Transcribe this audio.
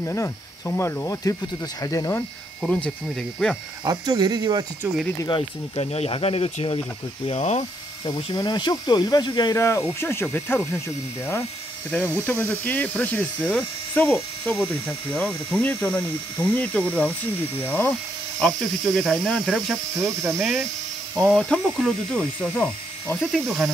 면은 정말로 드리프트도 잘 되는 그런 제품이 되겠고요. 앞쪽 LED와 뒤쪽 LED가 있으니까요. 야간에도 주행하기 좋겠고요. 자, 보시면은 쇼크도 일반 쇼크가 아니라 옵션 쇼크, 메탈 옵션 쇼크입니다. 그 다음에 모터 변속기, brushless, 서보도 괜찮고요. 그래서 독립 전원이 독립적으로 나온 수신기고요. 앞쪽 뒤쪽에 다 있는 드라이브 샤프트, 그 다음에 turnbuckle rod도 있어서 세팅도 가능.